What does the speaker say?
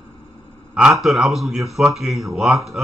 I thought I was gonna get fucking locked up.